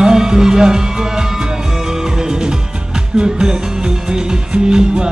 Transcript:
ก็ยังกว้างใหญ่ ก็เห็นยังมีที่ว่าง